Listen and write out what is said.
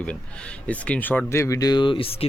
Screenshot দিয়ে video screen.